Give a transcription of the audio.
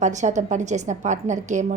10% పనిచేసిన పార్ట్నర్కి ఏమో.